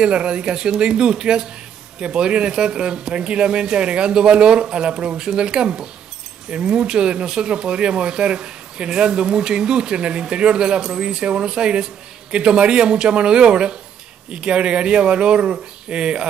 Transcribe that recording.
La radicación de industrias que podrían estar tranquilamente agregando valor a la producción del campo. En muchos de nosotros podríamos estar generando mucha industria en el interior de la provincia de Buenos Aires, que tomaría mucha mano de obra y que agregaría valor a